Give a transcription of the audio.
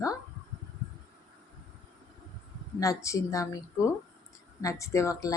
నచ్చిందా మీకు? నచ్చితే ఒక